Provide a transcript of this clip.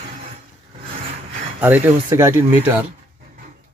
আর এটা হচ্ছে গাড়িটির মিটার।